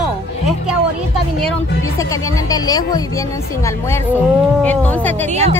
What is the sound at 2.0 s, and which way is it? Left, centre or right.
Speech, centre.